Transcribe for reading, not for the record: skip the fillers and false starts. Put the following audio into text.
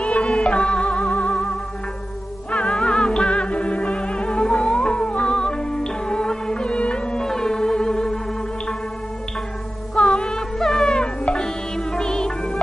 來，問我共相甜蜜。